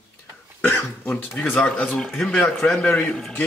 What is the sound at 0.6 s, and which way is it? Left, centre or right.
Speech, left.